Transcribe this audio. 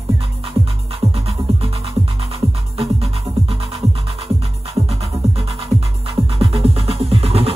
(no speech)